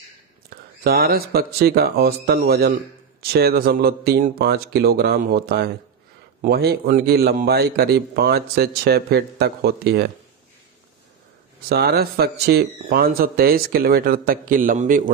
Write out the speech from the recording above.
सारस पक्षी का औसतन वजन 6.35 किलोग्राम होता है। वहीं उनकी लंबाई करीब 5 से 6 फीट तक होती है। सारस पक्षी 523 किलोमीटर तक की लंबी।